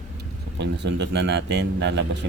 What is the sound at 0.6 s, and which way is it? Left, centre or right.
Speech, right.